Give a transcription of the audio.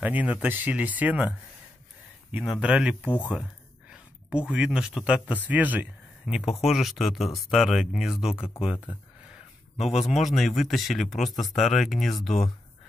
Они натащили сено и надрали пуха. Пух видно, что так-то свежий. Не похоже, что это старое гнездо какое-то. Но, возможно, и вытащили просто старое гнездо.